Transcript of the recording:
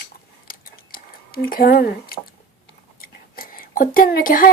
이렇게 겉에는 이렇게 하얀.